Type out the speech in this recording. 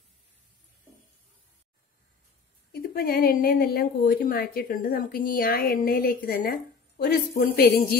ഇതിപ്പോൾ ഞാൻ എണ്ണയിൽ നിന്നെല്ലാം കോരി മാറ്റിയിട്ടുണ്ട്. നമുക്കിനി ആ എണ്ണയിലേക്ക് തന്നെ ഒരു സ്പൂൺ പെരിഞ്ചീരകം.